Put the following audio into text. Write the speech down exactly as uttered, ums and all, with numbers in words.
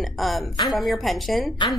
um, from your pension. And